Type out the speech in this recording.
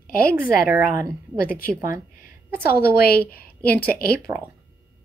Eggs that are on with a coupon. That's all the way into April.